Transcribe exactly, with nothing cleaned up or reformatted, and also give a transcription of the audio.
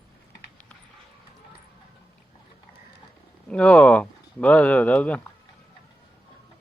ઓ બસ હવે.